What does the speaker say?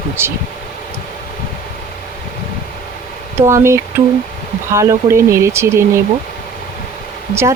কুচি। তো আমি একটু ভালো করে নেড়ে চেড়ে নেব।